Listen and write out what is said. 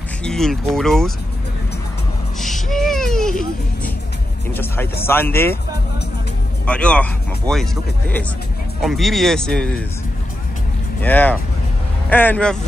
Clean polos. Shit. Let me just hide the sun there. But oh, my boys, look at this. On BBSs. Yeah. And we have